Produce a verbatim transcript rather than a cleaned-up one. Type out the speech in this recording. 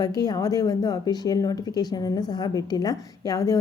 ಬಗ್ಗೆ ಯಾವುದೇ ಒಂದು ಅಫಿಷಿಯಲ್ ನೋಟಿಫಿಕೇಷನನ್ನು ಸಹ ಬಿಟ್ಟಿಲ್ಲ. ಯಾವುದೇ.